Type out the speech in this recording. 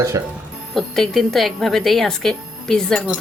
প্রত্যেক দিন তো একভাবে দেই, আজকে পিৎজার মতো।